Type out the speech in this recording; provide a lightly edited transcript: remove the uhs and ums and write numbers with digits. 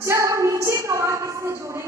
जब हम नीचे का वाक्य इससे जोड़ेंगे।